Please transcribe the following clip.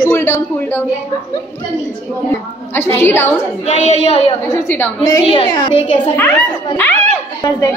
Cool down, cool down. I should see down. Yeah. I should see down. नहीं, देख ऐसा बस देख।